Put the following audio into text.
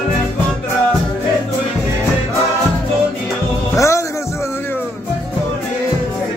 Encontrar el duende del bandoneón. ¡Dale con ese bandoneón!